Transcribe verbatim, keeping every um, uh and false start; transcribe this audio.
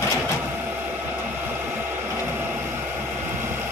(no speech)